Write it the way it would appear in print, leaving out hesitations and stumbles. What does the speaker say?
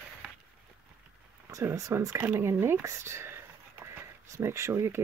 So this one's coming in next. Just make sure you get